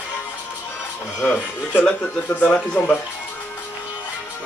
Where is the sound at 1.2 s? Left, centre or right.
Centre.